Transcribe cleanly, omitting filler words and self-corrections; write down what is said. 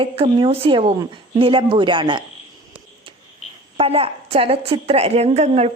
തേക്ക് മ്യൂസിയവും നിലമ്പൂരാണ്. പല ചലച്ചിത്ര രംഗങ്ങൾ.